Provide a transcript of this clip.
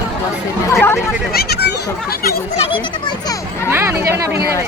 বসে, মেলাতে সব কিছু বসেছে। না, নিয়ে যাবে না, ভেঙে যাবে।